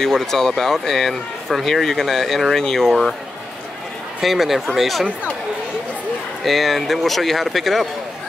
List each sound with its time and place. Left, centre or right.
0.0 s speech: centre
4.2 s speech: centre
6.4 s speech: centre